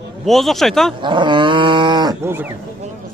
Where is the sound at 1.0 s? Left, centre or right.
Centre.